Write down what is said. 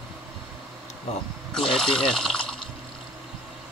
哦，2 ABS。